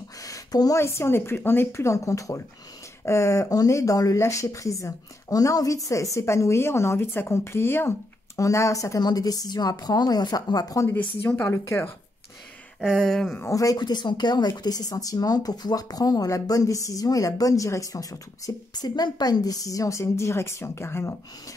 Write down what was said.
Pour moi, ici, on n'est plus dans le contrôle. On est dans le lâcher-prise. On a envie de s'épanouir, on a envie de s'accomplir. On a certainement des décisions à prendre et on va prendre des décisions par le cœur. On va écouter son cœur, on va écouter ses sentiments pour pouvoir prendre la bonne décision et la bonne direction surtout. C'est même pas une décision, c'est une direction carrément.